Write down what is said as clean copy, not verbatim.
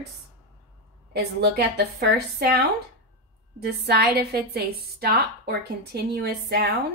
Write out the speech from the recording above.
Is look at the first sound, decide if it's a stop or continuous sound.